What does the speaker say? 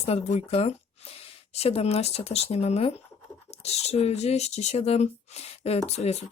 Na dwójkę. 17 też nie mamy. 37, co jest?